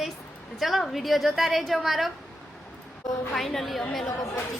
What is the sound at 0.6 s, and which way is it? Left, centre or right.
A woman's voice, centre.